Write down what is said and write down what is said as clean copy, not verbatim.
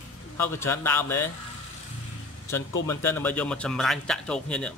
ហើយក៏ច្រើនដើមដែរច្រើនគុំមែនទែនដើម្បីយកមកចម្រាញ់ចាក់ចូលគ្នានេះ។